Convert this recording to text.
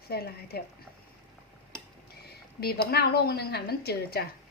ใส่หลายแถว บีบบักนาวลงหนึ่งค่ะมันจืดจ้ะ